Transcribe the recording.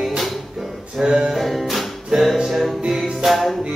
ก็เธอ เธอช่างดีแสนดี